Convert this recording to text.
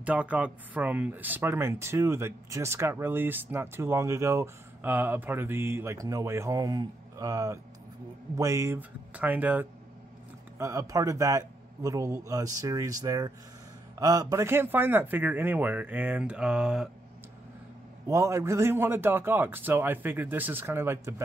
Doc Ock from Spider-Man 2 that just got released not too long ago, a part of the like No Way Home wave, kinda, a part of that little series there. But I can't find that figure anywhere, and well, I really want a Doc Ock, so I figured this is kind of like the